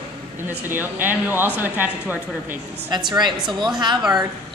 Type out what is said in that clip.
In this video, and we will also attach it to our Twitter pages. That's right. So we'll have our